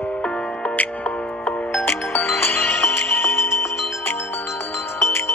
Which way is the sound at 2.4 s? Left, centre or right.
Left.